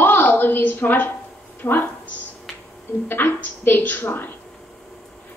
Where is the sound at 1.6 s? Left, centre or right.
Left.